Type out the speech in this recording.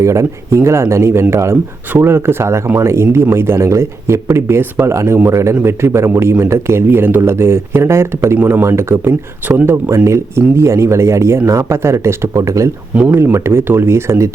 இங்கிலாந்து அணி வென்றாலும் சூழலுக்கு சாதகமான இந்திய மைதானங்களில் எப்படி பேஸ்பால் அணுகுமுறையுடன் வெற்றி பெற முடியும் என்ற கேள்வி எழுந்துள்ளது. 2013ஆம் ஆண்டுக்கு பின் சொந்த மண்ணில் இந்திய அணி விளையாடிய 46 டெஸ்ட் போட்டிகளில் 3இல் மட்டுமே தோல்வியை சந்தித்துள்ளது.